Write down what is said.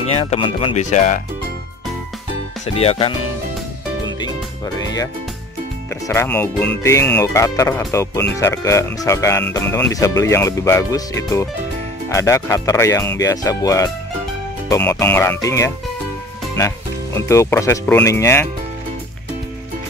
Teman-teman bisa sediakan gunting seperti ini ya. Terserah mau gunting, mau cutter, ataupun misalkan teman-teman bisa beli yang lebih bagus, itu ada cutter yang biasa buat pemotong ranting ya. Nah, untuk proses pruningnya.